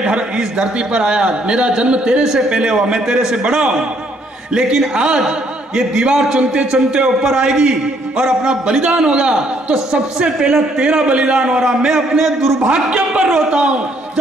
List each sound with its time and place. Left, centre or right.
0.0 s a man's voice: centre
12.6 s a man's voice: right